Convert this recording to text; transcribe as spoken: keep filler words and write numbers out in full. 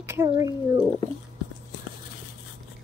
How are you?